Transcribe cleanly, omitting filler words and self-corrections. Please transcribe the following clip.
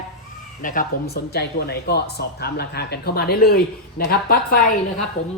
นะครับผมสนใจตัวไหนก็สอบถามราคากันเข้ามาได้เลยนะครับปลั๊กไฟนะครับผม